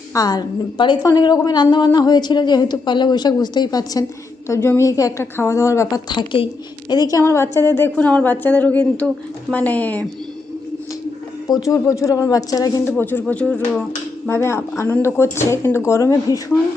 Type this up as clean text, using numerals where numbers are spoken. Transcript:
আর বাড়িতে অনেক রকমের রান্নাবান্না হয়েছিল, যেহেতু পয়লা বৈশাখ বুঝতেই পারছেন, তো জমিয়ে একটা খাওয়া দাওয়ার ব্যাপার থাকেই। এদিকে আমার বাচ্চাদের দেখুন, আমার বাচ্চাদেরও কিন্তু মানে প্রচুর প্রচুর, আমার বাচ্চারা কিন্তু প্রচুর প্রচুর ভাবে আনন্দ করছে, কিন্তু গরমে ভীষণ।